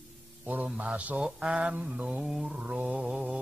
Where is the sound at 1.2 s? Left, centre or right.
Centre.